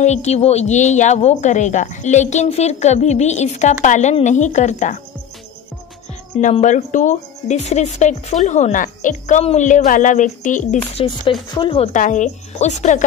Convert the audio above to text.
है कि वो ये या वो करेगा, लेकिन फिर कभी भी इसका पालन नहीं करता। नंबर 2, डिसरिस्पेक्टफुल होना। एक कम मूल्य वाला व्यक्ति डिसरिस्पेक्टफुल होता है। उस प्रकार।